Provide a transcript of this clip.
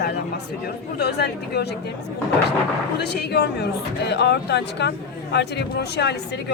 Bahsediyoruz. Burada özellikle göreceklerimiz bunlar. Burada şeyi görmüyoruz. Aorttan çıkan arteria bronchialisleri.